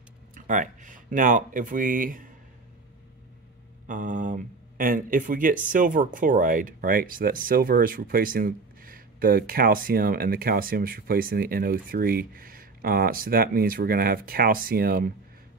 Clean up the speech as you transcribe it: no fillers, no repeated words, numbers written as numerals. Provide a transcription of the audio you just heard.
All right, now if we get silver chloride, right, so that silver is replacing the calcium and the calcium is replacing the NO3. So that means we're going to have calcium